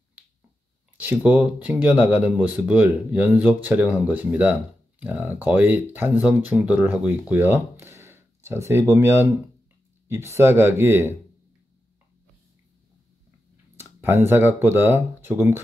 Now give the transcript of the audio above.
치고 튕겨나가는 모습을 연속 촬영한 것입니다. 거의 탄성 충돌을 하고 있고요. 자세히 보면 입사각이 반사각보다 조금